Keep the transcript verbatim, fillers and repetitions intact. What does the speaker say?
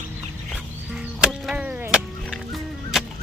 ขุดเลย